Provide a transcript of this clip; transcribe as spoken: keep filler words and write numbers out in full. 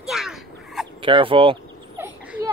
Careful.